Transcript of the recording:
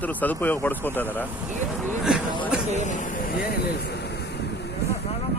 ಸದುಪಯೋಗ ಪಡಿಸ್ಕೊಂತ ಇದಾರ? ಏನಿಲ್ಲ ಸರ್.